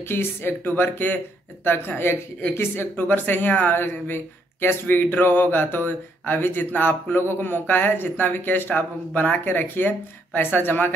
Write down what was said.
21 अक्टूबर के तक, 21 अक्टूबर से ही कैश विड्रॉ होगा। तो अभी जितना आप लोगों को मौका है, जितना भी कैश आप बना के रखिए, पैसा जमा।